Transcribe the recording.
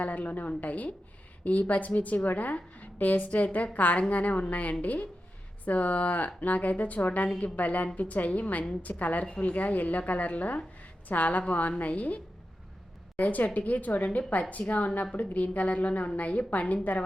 కలర్లోనే ఉంటాయి. ఈ పచ్చిమిర్చి కూడా టేస్ట్ అయితే కారంగానే ఉన్నాయండి. సో నాకైతే చూడడానికి భలే అనిపించాయి. మంచి కలర్ఫుల్గా ఎల్లో కలర్లో చాలా బాగున్నాయి. అదే చెట్టుకి చూడండి, పచ్చిగా ఉన్నప్పుడు గ్రీన్ కలర్లోనే ఉన్నాయి. పండిన తర్వాత.